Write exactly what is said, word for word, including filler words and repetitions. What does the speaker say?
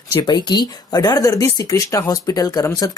જે પૈકી અઢાર દર્દી શ્રી કૃષ્ણા હોસ્પિટલ કરમસદ.